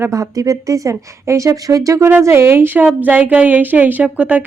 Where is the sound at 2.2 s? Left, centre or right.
Right.